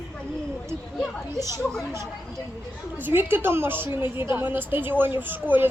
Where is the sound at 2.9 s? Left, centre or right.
Right.